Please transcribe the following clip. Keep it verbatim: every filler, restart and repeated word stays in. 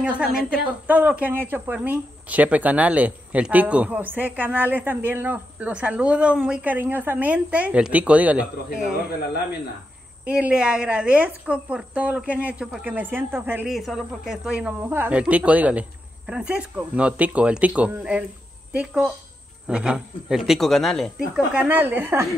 Cariñosamente por todo lo que han hecho por mí. Chepe Canales, el Tico. A don José Canales también lo, lo saludo muy cariñosamente. El Tico, dígale. Patrocinador eh, de la lámina. Y le agradezco por todo lo que han hecho, porque me siento feliz, solo porque estoy enojado. El Tico, dígale. Francisco. No, Tico, el Tico. El Tico. Ajá. El Tico Canales. Tico Canales.